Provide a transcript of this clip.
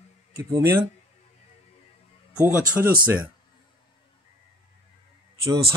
이렇게 보면 보가 쳐졌어요. 저.